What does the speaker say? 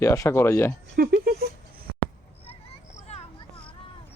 আশা করা যায়।